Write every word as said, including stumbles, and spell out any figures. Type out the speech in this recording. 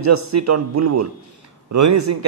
Just sit on Bulbul. Rohini Singh.